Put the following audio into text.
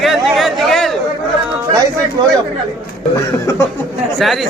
Sari.